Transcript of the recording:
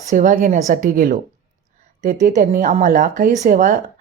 सेवा घेण्यासाठी गेलो. तेथे त्यांनी आम्हाला काही सेवा.